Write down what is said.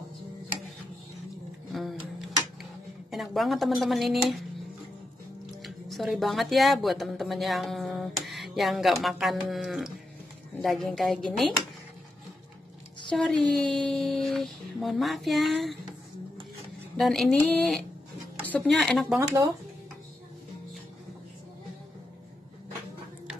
Enak banget teman-teman ini. Sorry banget ya buat teman-teman yang nggak makan daging kayak gini. Sorry, mohon maaf ya. Dan ini supnya enak banget loh.